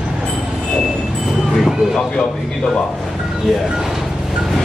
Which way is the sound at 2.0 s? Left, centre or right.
Centre.